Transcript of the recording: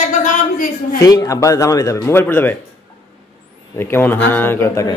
C আব্বা জামা ভিজাবে, mobile পড়ে যাবে। কেমন হ্যাঁ করে তাকায়।